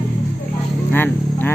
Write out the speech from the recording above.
นั่น